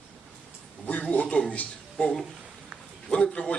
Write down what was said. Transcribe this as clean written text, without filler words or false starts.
Бойову готовність повну. Вони проводять.